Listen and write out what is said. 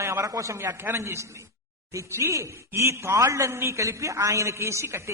అమరకోశం వ్యాఖ్యానం చేసింది. తెచ్చి ఈ తాళ్లన్నీ కలిపి ఆయన కేసి కట్టే.